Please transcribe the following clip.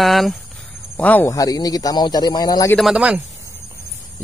Wow, hari ini kita mau cari mainan lagi teman-teman.